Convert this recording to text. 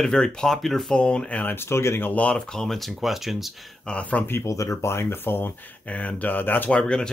A very popular phone, and I'm still getting a lot of comments and questions from people that are buying the phone, and that's why we're going to